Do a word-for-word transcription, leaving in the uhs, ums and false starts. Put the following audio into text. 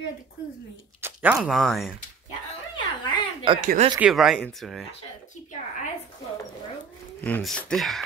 You're the clues mate. Y'all lying. Y'all only y'all lying there. Okay, let's get right into it. I should keep your eyes closed, bro. Mm,